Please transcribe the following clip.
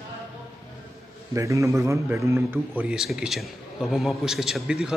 Bedroom number 1, bedroom number 2 और ये इसका किचन। तो अब हम आपको इसका छत भी दिखा।